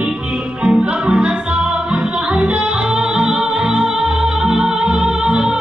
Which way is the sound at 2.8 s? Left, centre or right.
Centre.